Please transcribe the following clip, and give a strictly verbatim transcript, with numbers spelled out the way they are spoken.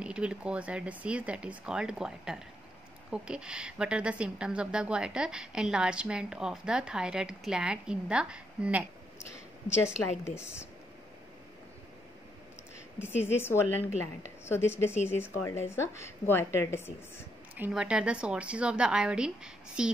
It will cause a disease that is called goiter. Okay, what are the symptoms of the goiter? Enlargement of the thyroid gland in the neck, just like this. This is the swollen gland. So this disease is called as the goiter disease. And what are the sources of the iodine? Sea.